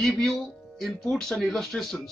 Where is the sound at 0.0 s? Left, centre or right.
Centre.